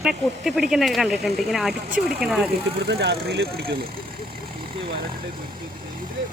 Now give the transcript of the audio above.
ഇങ്ങനെ കുത്തി പിടിക്കുന്നതൊക്കെ കണ്ടിട്ടുണ്ട്, ഇങ്ങനെ അടിച്ചു പിടിക്കുന്ന ആദ്യം. കുത്തിപ്പിടുത്തം രാത്രിയിൽ പിടിക്കുന്നു.